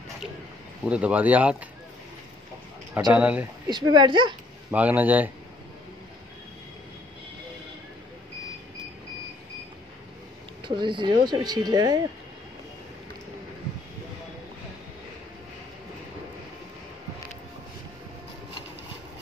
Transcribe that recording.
पूरा दबा दिया हाथ, हटाना ले। इसमें बैठ जा, भाग ना जाए। थोड़ी सी जोर से छील ले रहा है।